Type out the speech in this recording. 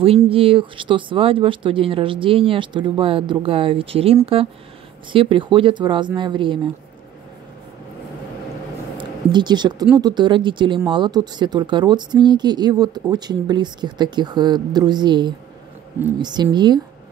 В Индии что свадьба, что день рождения, что любая другая вечеринка, все приходят в разное время. Детишек, ну тут родителей мало, тут все только родственники и вот очень близких таких друзей семьи.